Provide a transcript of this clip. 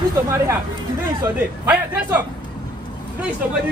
To marry her. Today is your day. Maya, dress up. Today is your wedding.